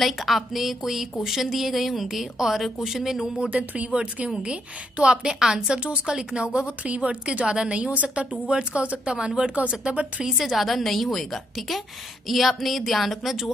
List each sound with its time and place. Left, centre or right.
0.0 s speech: centre
3.3 s a woman's voice: right
10.2 s speech: centre